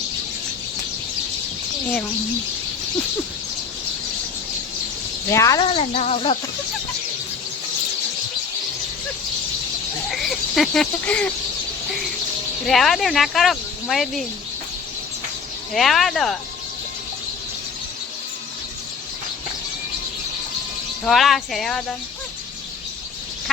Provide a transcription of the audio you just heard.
એમ રહેવા દો ને, ના આવડો. રહેવા દે, ના કરો મયદીન, રહેવા દો. ધોળા છે, રહેવા દો.